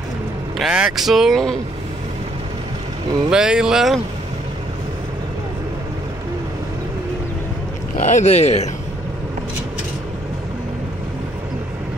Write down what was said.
Axel. Layla. Hi there.